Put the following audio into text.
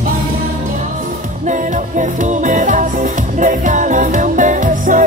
De lo que tú me das, regálame un beso.